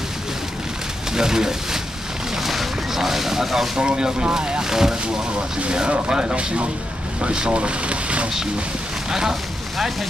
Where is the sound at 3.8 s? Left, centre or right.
Centre.